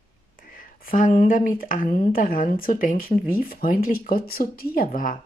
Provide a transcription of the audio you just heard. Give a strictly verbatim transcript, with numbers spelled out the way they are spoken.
Fang damit an, daran zu denken, wie freundlich Gott zu dir war.